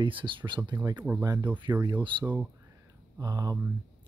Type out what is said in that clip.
Basis for something like Orlando Furioso.